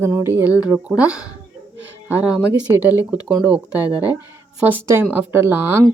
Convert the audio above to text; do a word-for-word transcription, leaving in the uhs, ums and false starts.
ನೋಡಿ, ಎಲ್ಲರೂ ಕೂಡ ಆರಾಮಾಗಿ ಸೀಟಲ್ಲಿ ಕೂತ್ಕೊಂಡು ಹೋಗ್ತಾ ಇದ್ದಾರೆ. First time after long.